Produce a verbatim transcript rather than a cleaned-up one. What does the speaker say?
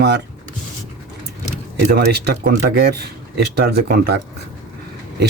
আমার এই যে আমার স্টার কন্টাক্টের স্টার যে কন্টাক্ট।